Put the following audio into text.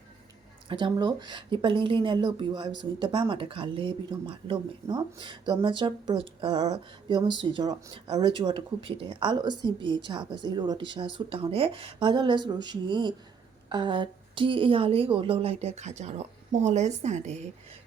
အဲကြောင့်မလို့ဒီပုလင်းလေးနဲ့လုပ်ပြီးသွားပြီဆိုရင်တပတ်မှတစ်ခါလဲပြီးတော့မှလုပ်မယ်နော်။သူက magic ပြောမစင်ကြတော့ ritual တစ်ခုဖြစ်တယ်။အားလုံးအဆင်ပြေကြပါစေလို့တော့တရားဆုတောင်းတယ်။ဘာကြောင့်လဲဆိုလို့ရှိရင်အာဒီအရာလေးကိုလုပ်လိုက်တဲ့ခါကျတော့မှော်လဲဆန်တယ်။